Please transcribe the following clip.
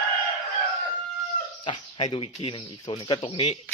อ่ะให้ดูอีกที่หนึ่งอีกโซนหนึ่งก็ตรงนี้